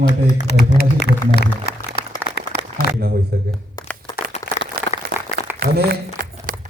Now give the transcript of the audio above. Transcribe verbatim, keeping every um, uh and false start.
માટે એક ઐતિહાસિક ઘટના છે, ન હોઈ શકે. અને.